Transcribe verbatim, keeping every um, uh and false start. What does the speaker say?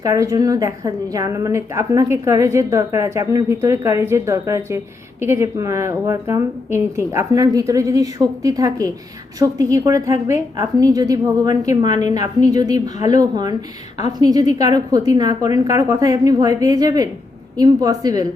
কারোর জন্য দেখা জানা মানে আপনাকে কারেজের দরকার আছে, আপনার ভিতরে কারেজের দরকার আছে, ঠিক আছে? Overcome anything. আপনার ভিতরে যদি শক্তি থাকে, শক্তি কী করে থাকবে? আপনি যদি ভগবানকে মানেন, আপনি যদি ভালো হন, আপনি যদি কারো ক্ষতি না করেন, কারো কথায় আপনি ভয় পেয়ে যাবেন? ইম্পসিবল।